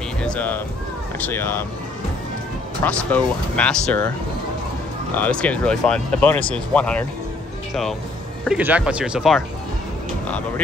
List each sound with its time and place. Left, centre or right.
0.2 s music: centre
1.2 s speech: centre
2.8 s speech: centre
5.1 s speech: centre
8.5 s speech: centre